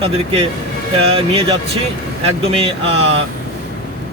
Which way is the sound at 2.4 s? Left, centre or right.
Right.